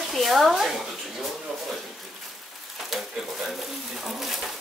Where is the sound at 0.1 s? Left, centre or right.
Centre.